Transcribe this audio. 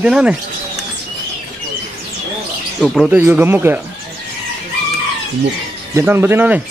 Betina nih. Tuh perutnya juga gemuk ya. Gemuk. Jantan betina nih.